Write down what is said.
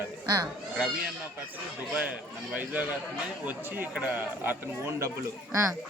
రవి అన్న ఒక అతను దుబాయ్, మన వైజాగ్ అతనే వచ్చి ఇక్కడ అతను ఓన్ డబ్బులు.